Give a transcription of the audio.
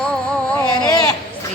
અરે.